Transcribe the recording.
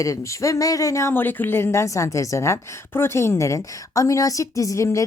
Verilmiş ve mRNA moleküllerinden sentezlenen proteinlerin amino asit dizilimleri.